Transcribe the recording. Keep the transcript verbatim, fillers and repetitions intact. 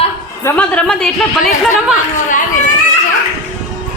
રમત રમત એટલે ભલે એટલે રમત. આવી રહ્યું છે.